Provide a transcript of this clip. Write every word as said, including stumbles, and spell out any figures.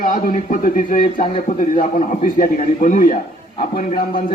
आधुनिक पद्धतीचं, एक चांगल्या पद्धतीचं आपण ऑफिस या ठिकाणी बनवूया. आपण ग्रामपंचायत.